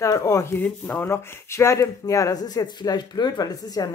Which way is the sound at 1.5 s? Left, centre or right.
Left.